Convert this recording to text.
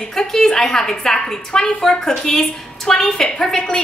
Cookies, I have exactly 24 cookies. 20 fit perfectly.